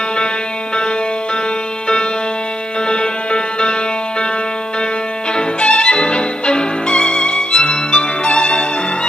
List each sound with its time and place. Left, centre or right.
2.9 s music: left
5.3 s violin: left